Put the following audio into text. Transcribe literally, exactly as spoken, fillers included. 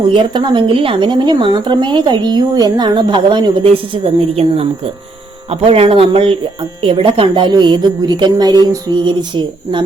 ഉയർത്തണമെങ്കിൽ അവനവന് മാത്രമേ കഴിയൂ എന്നാണ് ഭഗവാൻ ഉപദേശിച്ചു തന്നിരിക്കുന്നത് നമുക്ക്. അപ്പോഴാണ് നമ്മൾ എവിടെ കണ്ടാലും ഏത് ഗുരുക്കന്മാരെയും സ്വീകരിച്ച്.